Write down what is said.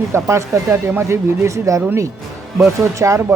તપાસ કરતા તેમાંથી વિદેશી દારૂની 204.